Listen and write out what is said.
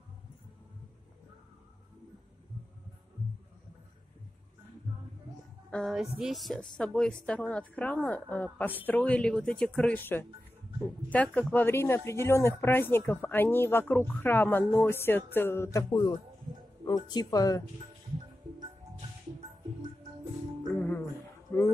Здесь с обоих сторон от храма построили вот эти крыши. Так как во время определенных праздников они вокруг храма носят такую, ну, типа,